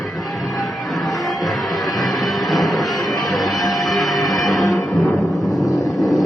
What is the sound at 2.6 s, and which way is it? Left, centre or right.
Vehicle, centre.